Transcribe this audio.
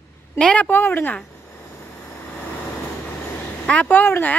நேராக போக விடுங்க. போக விடுங்க.